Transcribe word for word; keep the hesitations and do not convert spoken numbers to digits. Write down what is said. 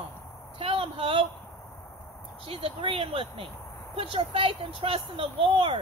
Tell them, Hope. She's agreeing with me. Put your faith and trust in the Lord.